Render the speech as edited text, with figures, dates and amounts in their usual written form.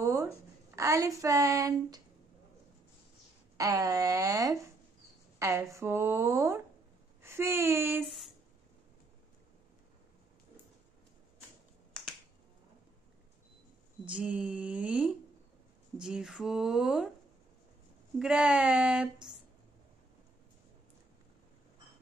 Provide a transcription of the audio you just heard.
Elephant. F, F for fish. G, G for grapes.